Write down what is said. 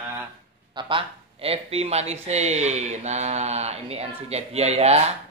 Apa? Evi Manise. Nah, ini NC-nya dia ya.